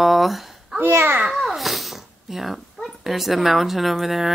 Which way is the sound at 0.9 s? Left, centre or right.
Right.